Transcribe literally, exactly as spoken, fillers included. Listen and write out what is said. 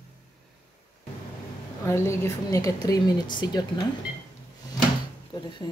Waaye léegi fu mu nekk three minutes si jot na ko defee.